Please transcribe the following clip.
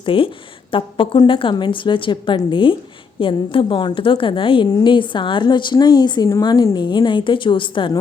తప్పకుండా కమెంట్స్లో చెప్పండి. ఎంత బాగుంటుందో కదా, ఎన్నిసార్లు వచ్చినా ఈ సినిమాని నేనైతే చూస్తాను.